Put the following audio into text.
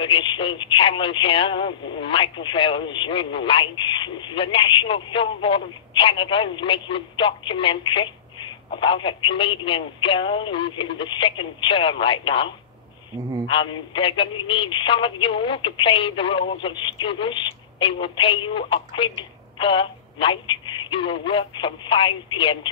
Notice there's cameras here, microphones, lights. The National Film Board of Canada is making a documentary about a Canadian girl who's in the second term right now. Mm-hmm. They're going to need some of you to play the roles of students. They will pay you a quid per night. You will work from 5 p.m.